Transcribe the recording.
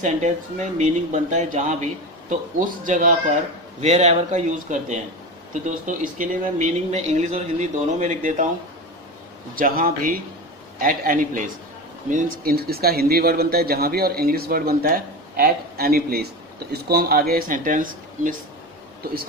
Sentence में meaning बनता है जहाँ भी, तो उस जगह पर वेयर एवर का यूज़ करते हैं। तो दोस्तों इसके लिए मैं मीनिंग में इंग्लिश और हिंदी दोनों में लिख देता हूँ। जहाँ भी, at any place, means इसका हिंदी वर्ड बनता है जहाँ भी और इंग्लिश वर्ड बनता है at any place. तो इसको हम आगे सेंटेंस में, तो इसको।